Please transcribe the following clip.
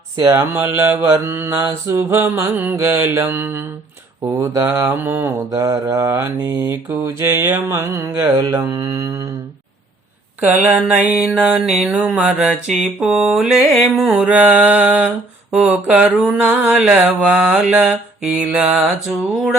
శ్యామల వర్ణ శుభమంగళం, ఓ దామోదరా నీకు జయమంగళం. కలనైన నిను మరచిపోలేమురా, ఓ కరుణాల వాల ఇలా చూడ.